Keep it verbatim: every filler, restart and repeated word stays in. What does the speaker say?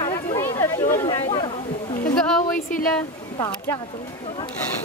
Nag-aaway sila.